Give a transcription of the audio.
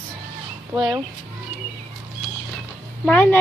Blue. My